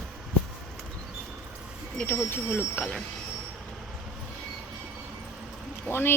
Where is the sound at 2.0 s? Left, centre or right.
Left.